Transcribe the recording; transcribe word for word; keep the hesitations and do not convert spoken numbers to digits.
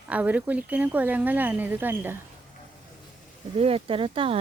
അവർ കുളിക്കുന്ന കുളങ്ങളാണ് ഇത് കണ്ട. ഇത് എത്ര.